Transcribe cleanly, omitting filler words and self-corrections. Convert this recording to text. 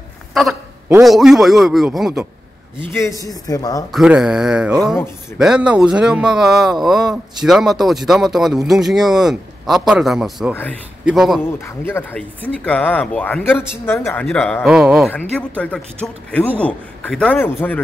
따닥. 오, 이거 봐, 이거 방금 또. 이게 시스테마. 그래, 방어 기술입니다. 맨날 우선이 엄마가 지 닮았다고 지 닮았다고 하는데 운동신경은 아빠를 닮았어. 아이, 이 봐봐. 단계가 다 있으니까 뭐 안 가르친다는 게 아니라 단계부터 일단 기초부터 배우고 그 다음에 우선이를.